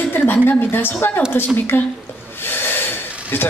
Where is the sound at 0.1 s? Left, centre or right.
Left.